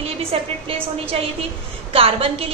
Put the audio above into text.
लिए भी separate place होनी चाहिए थी, कार्बन के लिए।